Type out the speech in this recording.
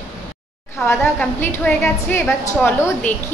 খাওয়া দাওয়া কমপ্লিট হয়ে গেছে, এবার চলো দেখি।